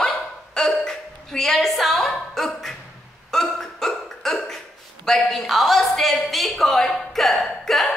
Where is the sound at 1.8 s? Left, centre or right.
Centre.